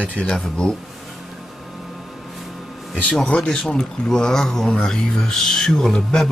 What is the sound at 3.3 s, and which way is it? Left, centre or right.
Speech, centre.